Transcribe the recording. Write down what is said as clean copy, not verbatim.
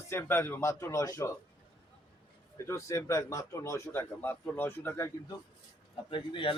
Same price হবে মাত্র 900। এটাও সেম প্রাইস মাত্র 900 টাকা। মাত্র 900 টাকায় কিন্তু আপনার কিন্তু।